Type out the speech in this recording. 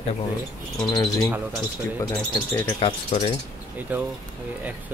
এবং জিঙ্ক পুষ্টি উপাদানের ক্ষেত্রে এটা কাজ করে। এটাও 100।